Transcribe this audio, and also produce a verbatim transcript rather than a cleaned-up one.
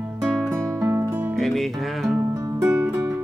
Anyhow.